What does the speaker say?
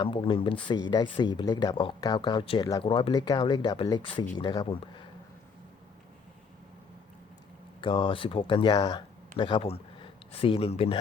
บวก1เป็น 4 ได้ 4 เป็นเลขดับออก 997 หลักร้อยเป็นเลข 9 เลขดับเป็นเลข 4 นะครับผม ก็ 16 กันยานะครับผม 4 1 เป็น